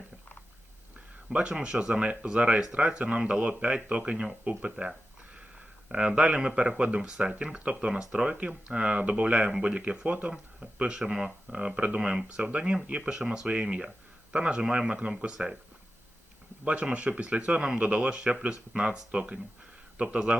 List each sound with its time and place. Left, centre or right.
1.3 s speech: centre
5.9 s speech: centre
11.7 s speech: right
11.9 s speech: centre
16.6 s speech: right